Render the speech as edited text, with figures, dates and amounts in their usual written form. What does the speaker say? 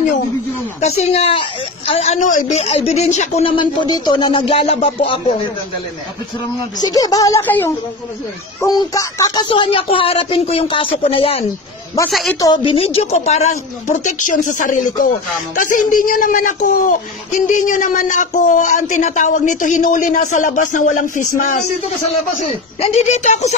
Nyo. Kasi nga, ano, ebidensya ko naman po dito na naglalaba po ako. Sige, bahala kayo. Kung kakasuhan niyo ako, harapin ko yung kaso ko na yan. Basta ito, binidyo ko para protection sa sarili ko. Kasi hindi niyo naman ako ang tinatawag nito, hinuli na sa labas na walang face mask. Nandito ka sa labas eh. Nandito ako sa